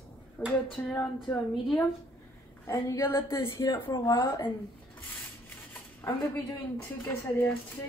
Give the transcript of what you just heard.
We're going to turn it on to a medium, and you're going to let this heat up for a while. And I'm going to be doing 2 quesadillas today.